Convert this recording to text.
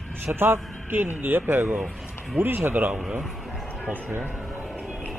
세탁기 있는데 옆에 그 물이 새더라고요. 호수에.